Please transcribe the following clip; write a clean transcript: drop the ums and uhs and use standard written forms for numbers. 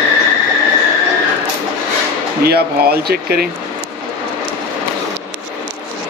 ये आप hall check करें।